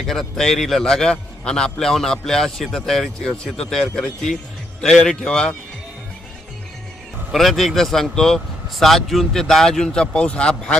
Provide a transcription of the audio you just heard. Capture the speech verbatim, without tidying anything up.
करा, तयारीला लागा आणि आपल्या आपल्या शेत तयारीची शेतं तयार करायची तयारी ठेवा. परत एकदा सांगतो, सात जून ते दहा जूनचा पाऊस हा भाग.